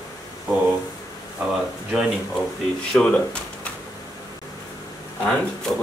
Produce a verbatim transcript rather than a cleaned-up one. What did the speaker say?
for our joining of the shoulder. And we're